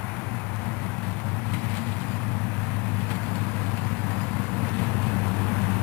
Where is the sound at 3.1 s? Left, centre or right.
Left.